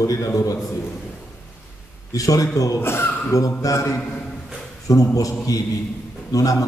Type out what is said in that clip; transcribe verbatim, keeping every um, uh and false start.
La loro azione. Di solito i volontari sono un po' schivi, non amano.